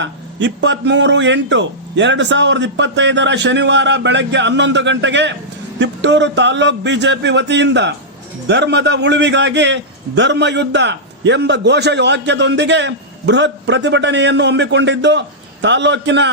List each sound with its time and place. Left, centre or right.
0.0 s a man's voice: right